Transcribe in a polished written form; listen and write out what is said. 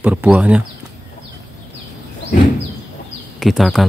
Berbuahnya. Kita akan